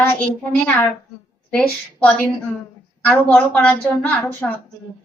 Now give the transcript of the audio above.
এখানে আর বেশ কদিন আরো বড় করার জন্য আরো।